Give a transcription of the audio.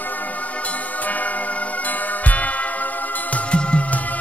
(no speech)